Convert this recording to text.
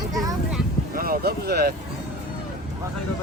Dobra. No dobrze.